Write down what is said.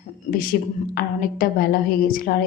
বেশি আর অনেকটা বেলা হয়ে গেছিলো। আর।